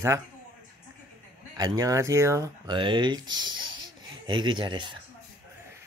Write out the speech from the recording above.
안녕하세요. 옳지. 에그 잘했어.